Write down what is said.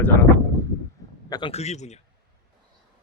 약간 그 기분이야.